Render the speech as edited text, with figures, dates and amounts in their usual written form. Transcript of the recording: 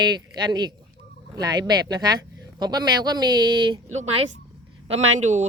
กันอีก หลายแบบนะคะ ของป้าแมวก็มีลูกไม้ ประมาณอยู่